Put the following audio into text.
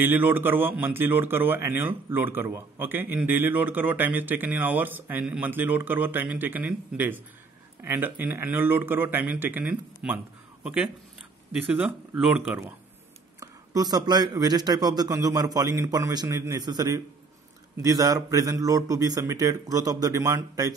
Daily load curve, monthly load curve, annual load curve. Okay, in daily load curve time is taken in hours, and monthly load curve time is taken in days, and in annual load curve time is taken in month. Okay, this is a load curve. To supply various type of the consumer, following information is necessary. These are present load to be submitted, growth of the demand, types.